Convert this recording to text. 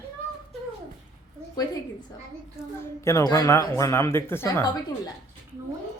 কই থেকে কিনছো? কেন, ওখানে না, ওখানে নাম দেখতেছো না? হ্যাঁ, কবে কিনলা?